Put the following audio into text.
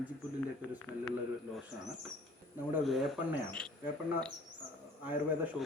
ഇഞ്ചിപ്പുല്ലിന്റെയൊക്കെ ഒരു സ്മെല്ലുള്ളൊരു ലോഷനാണ്. നമ്മുടെ വേപ്പെണ്ണയാണ്. വേപ്പെണ്ണ ആയുർവേദ.